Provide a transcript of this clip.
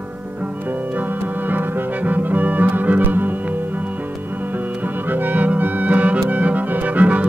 (no speech)